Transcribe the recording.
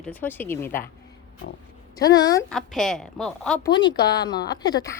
소식입니다. 저는 앞에 뭐 보니까 뭐 앞에도 다.